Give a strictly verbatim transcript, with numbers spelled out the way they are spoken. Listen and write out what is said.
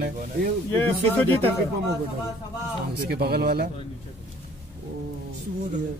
ये विश्वजीत है सर। उसके बगल वाला? वो।